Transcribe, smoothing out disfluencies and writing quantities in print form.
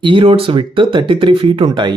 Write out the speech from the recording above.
ఈ roads width 33 feet ఉంటాయి.